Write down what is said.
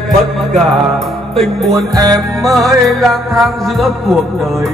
Tất cả tình buồn em ơi lang thang giữa cuộc đời.